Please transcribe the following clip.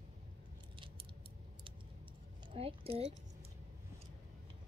Quite good.